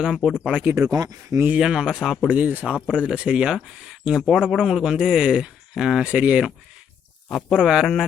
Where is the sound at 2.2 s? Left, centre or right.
Right.